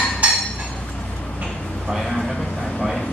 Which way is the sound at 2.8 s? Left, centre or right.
Centre.